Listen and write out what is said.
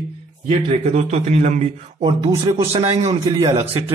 ये ट्रिक है दोस्तों इतनी लंबी। और दूसरे क्वेश्चन आएंगे उनके लिए अलग से।